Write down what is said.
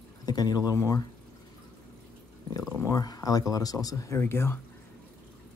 I think I need a little more. I need a little more. I like a lot of salsa. Here we go.